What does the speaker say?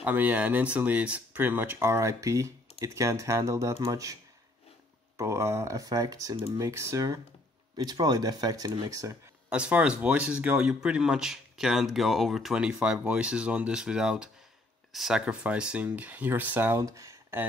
I mean, yeah, and instantly it's pretty much RIP. It can't handle that much effects in the mixer. It's probably the effects in the mixer. As far as voices go, you pretty much can't go over 25 voices on this without sacrificing your sound.